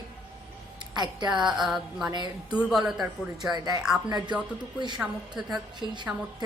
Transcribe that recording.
একটা মানে দুর্বলতার পরিচয় দেয়। আপনার যতটুকুই সামর্থ্য থাক, সেই সামর্থ্যের।